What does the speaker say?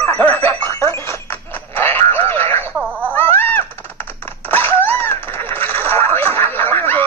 Perfect.